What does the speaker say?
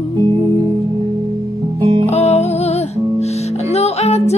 Oh, I know I